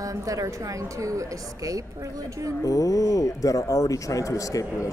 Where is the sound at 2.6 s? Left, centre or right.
Left.